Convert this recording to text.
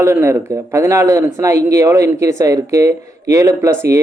இருக்குது. 14 இருந்துச்சுன்னா இங்கே எவ்வளோ இன்க்ரீஸ் ஆகிருக்கு? 7 +